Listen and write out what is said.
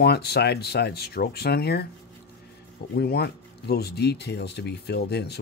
Want side-to-side strokes on here, but we want those details to be filled in. So